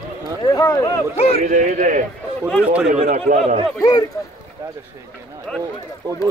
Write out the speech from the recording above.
Ide, ide. Odustaju. Klada.